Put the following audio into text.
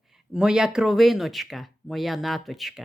Моя кровиночка, моя Наточка.